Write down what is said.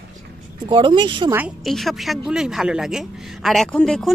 গরমের সময় এই সব শাকগুলোই ভালো লাগে। আর এখন দেখুন।